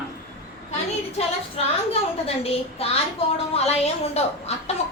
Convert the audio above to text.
కానీ ఇది చాలా స్ట్రాంగ్గా ఉంటుందండి, కారిపోవడం అలా ఏం ఉండవు. అట్ట.